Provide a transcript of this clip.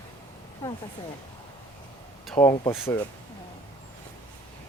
ทองประเสริฐ ทองประเสริฐ